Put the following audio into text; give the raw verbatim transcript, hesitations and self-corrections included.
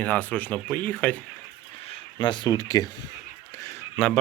Треба срочно поїхати на сутки. Набрати.